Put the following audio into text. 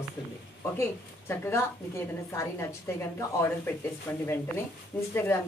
వస్తుంది. ఓకే, చక్కగా మీకు ఏదైనా సారీ నచ్చితే కనుక ఆర్డర్ పెట్టేసుకోండి వెంటనే. ఇన్స్టాగ్రామ్.